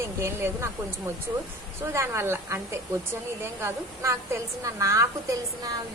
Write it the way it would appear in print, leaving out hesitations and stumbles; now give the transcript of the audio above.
ఇంకేం లేదు, నాకు కొంచెం వచ్చు. సో దానివల్ల అంతే, వచ్చని ఇదేం కాదు, నాకు తెలిసిన.